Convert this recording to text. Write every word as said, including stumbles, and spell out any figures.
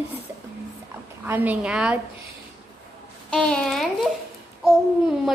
So, so coming out. And oh my.